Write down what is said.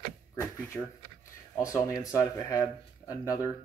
Great feature. Also on the inside, if it had another